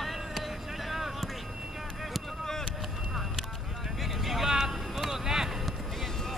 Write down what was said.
Tolod le!